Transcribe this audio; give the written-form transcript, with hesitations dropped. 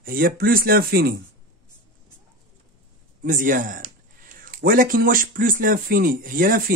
هي plus l'infini. مزيان، ولكن واش plus l'infini هي l'infini؟